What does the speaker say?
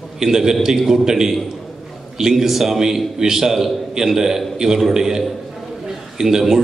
இந்த வெற்றி கூட்டணி லிங்குசாமி விஷால் என்ற இவர்களுடைய இந்த முழு.